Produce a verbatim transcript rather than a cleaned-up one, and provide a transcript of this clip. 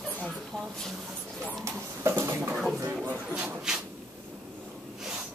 As hugs and kisses.